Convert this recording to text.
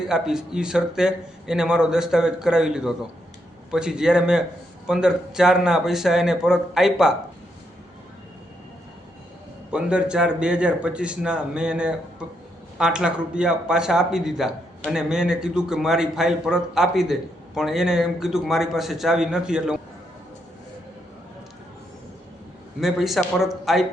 આપીશ એ શરતે એને મારો દસ્તાવેજ કરાવી લીધો હતો. પછી જ્યારે મેં 15/4ના પૈસા એને પરત આપ્યા, 15/4/2025ના મેં એને 8 લાખ રૂપિયા પાછા આપી દીધા અને મેં એને કીધું કે મારી ફાઇલ પરત આપી દે, પણ એને એમ કીધું કે મારી પાસે ચાવી નથી, એટલે મેં પૈસા પરત.